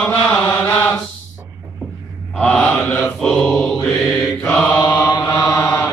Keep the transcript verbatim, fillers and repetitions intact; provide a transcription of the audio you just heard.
On us, and a full become.